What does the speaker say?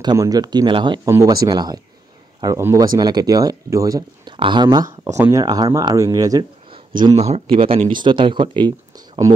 মন্দিৰত কি মেলা হয়? অম্বুবাচী মেলা হয়। আৰু অম্বুবাচী মেলা কেতিয়া হয়? এইটো হৈছে আহাৰ মাহ, অসমীয়াৰ আহাৰ মাহ আৰু ইংৰাজীৰ জুন মাহৰ কিবা এটা নিৰ্দিষ্ট তাৰিখত এই।